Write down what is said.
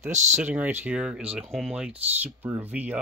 This sitting right here is a Homelite Super VI.